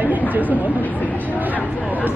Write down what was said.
研究什么东西？